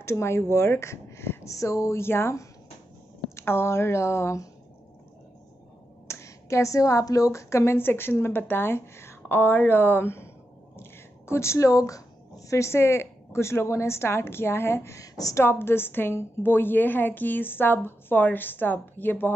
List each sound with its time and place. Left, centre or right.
0.0 s speech: left
6.0 s a woman's voice: left
15.4 s a woman's voice: left